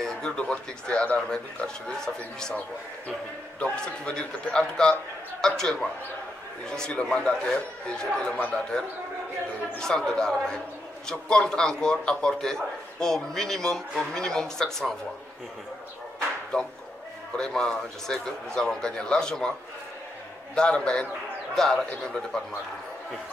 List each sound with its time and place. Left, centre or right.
0.0 s a man's voice: centre
3.7 s a man's voice: centre
16.5 s a man's voice: centre
20.5 s a man's voice: centre